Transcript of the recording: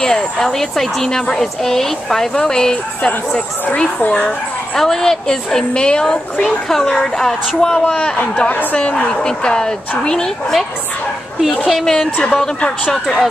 Elliot's ID number is A5087634. Elliot is a male, cream-colored Chihuahua and Dachshund, we think a Chiweenie mix. He came into the Baldwin Park shelter as